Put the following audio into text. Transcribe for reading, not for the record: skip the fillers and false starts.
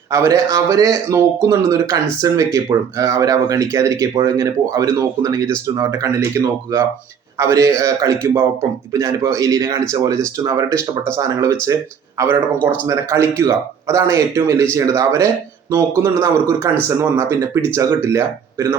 അവരെ നോക്കുന്നുണ്ടെന്നൊരു കൺസേൺ വെക്കപ്പോഴും, അവരെ അവഗണിക്കാതിരിക്കപ്പോഴും ഇങ്ങനെ അവർ നോക്കുന്നുണ്ടെങ്കിൽ ജസ്റ്റ് ഒന്ന് അവരുടെ കണ്ണിലേക്ക് നോക്കുക. അവര് കളിക്കുമ്പോൾ ഒപ്പം ഇപ്പൊ ഞാനിപ്പോ എലീനെ കാണിച്ച പോലെ ജസ്റ്റ് ഒന്ന് അവരുടെ ഇഷ്ടപ്പെട്ട സാധനങ്ങൾ വെച്ച് അവരോടൊപ്പം കുറച്ച് നേരം കളിക്കുക. അതാണ് ഏറ്റവും വലിയ ചെയ്യേണ്ടത്. അവരെ നോക്കുന്നുണ്ടെന്ന് അവർക്കൊരു കൺസേൺ വന്നാൽ പിന്നെ പിടിച്ചാൽ കിട്ടില്ല. പിന്നെ.